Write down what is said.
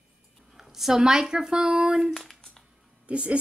So microphone. This is